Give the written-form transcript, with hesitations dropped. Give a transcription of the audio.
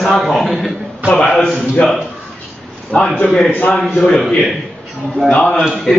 插孔220伏特，然后你就可以插进去就会有电，然后呢，电。